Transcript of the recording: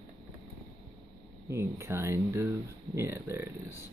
You can kind of, yeah, there it is.